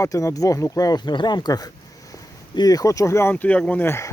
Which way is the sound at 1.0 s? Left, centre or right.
Left.